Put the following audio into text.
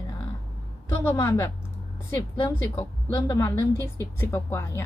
นะช่วงประมาณแบบ10เริ่ม10กว่าเริ่มประมาณเริ่มที่10 10กว่าๆเงี้ย